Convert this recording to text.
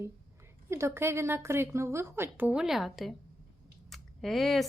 І до Кевіна крикнув: "Виходь погуляти".